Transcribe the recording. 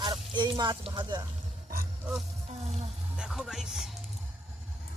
আর এই মাছ ভাজা। ও দেখো গাইস।